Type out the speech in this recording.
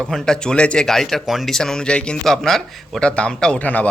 ঘন্টা চলেছে, গাড়িটার কন্ডিশন অনুযায়ী কিন্তু আপনার ওটা দামটা ওঠানামা।